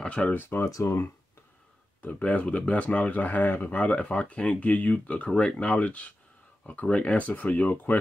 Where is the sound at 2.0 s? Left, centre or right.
Left.